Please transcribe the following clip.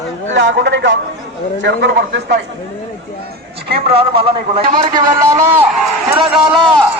లేకుంటే నీకు షరతులు వర్తిస్తాయి. స్కీమ్ రాదు మళ్ళా నీకు. చివరికి వెళ్ళాలా, తిరగాల.